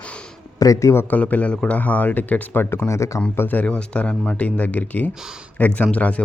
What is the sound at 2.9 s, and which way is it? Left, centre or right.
Speech, left.